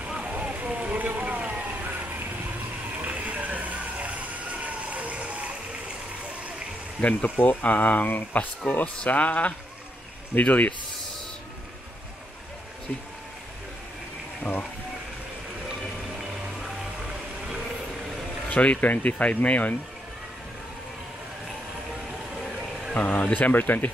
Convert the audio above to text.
Ganito po ang Pasko sa Middle East. See? Oh. Actually, 25 ngayon. December 25.